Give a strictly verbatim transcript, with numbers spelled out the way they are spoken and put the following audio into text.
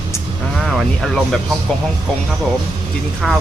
อ่าวันนี้อารมณ์แบบฮ่องกงฮ่องกงครับผม กินข้าว